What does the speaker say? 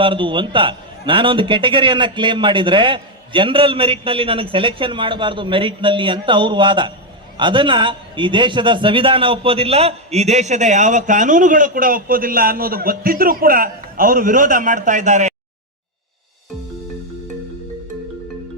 ಅಂತ ನಾನೊಂದು ಕೆಟಗರಿಯನ್ನ ಕ್ಲೇಮ್ ಮಾಡಿದ್ರೆ ಜನರಲ್ ಮೆರಿಟ್ ನಲ್ಲಿ ನನಗೆ ಸೆಲೆಕ್ಷನ್ ಮಾಡಬಾರ್ದು ಮೆರಿಟ್ ನಲ್ಲಿ ಅಂತ ಅವ್ರ ವಾದ. ಅದನ್ನ ಈ ದೇಶದ ಸಂವಿಧಾನ ಒಪ್ಪೋದಿಲ್ಲ, ಈ ದೇಶದ ಯಾವ ಕಾನೂನುಗಳು ಕೂಡ ಒಪ್ಪೋದಿಲ್ಲ ಅನ್ನೋದು ಗೊತ್ತಿದ್ರು ಕೂಡ ಅವರು ವಿರೋಧ ಮಾಡ್ತಾ ಇದ್ದಾರೆ.